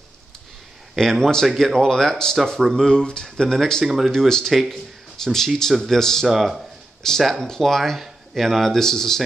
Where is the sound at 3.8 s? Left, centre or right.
Centre.